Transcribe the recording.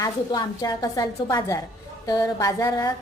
आज होतो आमच्या कसालचो बाजार. तर बाजारात.